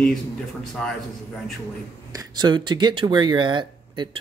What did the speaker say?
These in different sizes eventually. So to get to where you're at, it